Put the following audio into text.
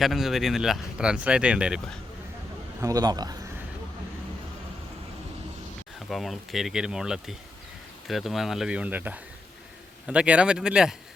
ഞാനൊന്നും തരുന്നില്ല, ട്രാൻസ്ലേറ്റ് ചെയ്യേണ്ടി വരും. ഇപ്പം നമുക്ക് നോക്കാം. അപ്പോൾ നമ്മൾ കയറി കയറി മുകളിലെത്തി. ഇതിലെത്തുമ്പോൾ നല്ല വ്യൂ ഉണ്ട് കേട്ടോ. എന്താ കയറാൻ പറ്റുന്നില്ല?